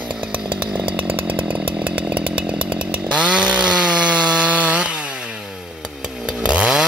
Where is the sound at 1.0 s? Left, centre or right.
Right.